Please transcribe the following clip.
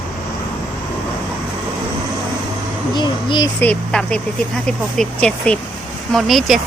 20 30 40 50 60 70 หมดนี่